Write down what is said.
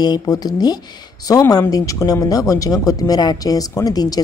అయిపోతుంది. సో మనం దించుకునే ముందు కొంచెంగా కొత్తిమీర యాడ్ చేసుకొని దించే.